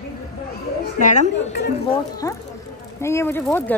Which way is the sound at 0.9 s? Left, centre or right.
Left.